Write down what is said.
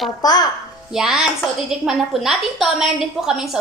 Papa. Yan. So, titikman na po natin to. Meron din po kami sa